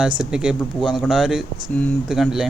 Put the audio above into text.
സെറ്റിന്റെ കേബിൾ പോകാൻ കൊണ്ട് ആ ഒരു ഇത് കണ്ടില്ലേ.